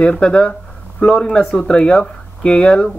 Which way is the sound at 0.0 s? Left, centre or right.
Centre.